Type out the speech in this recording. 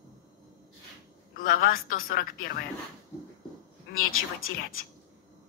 Глава 141. Нечего терять.